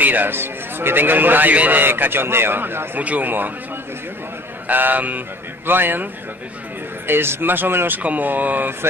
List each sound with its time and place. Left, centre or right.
0.0 s a man's voice: right
0.3 s a man's voice: right
1.5 s a man's voice: right
1.8 s a man's voice: right
3.0 s a man's voice: right
4.6 s a man's voice: right
7.1 s a man's voice: right
8.0 s a man's voice: right